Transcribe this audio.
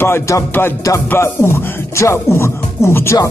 Ba da ba da ba ou, ja ou, ja.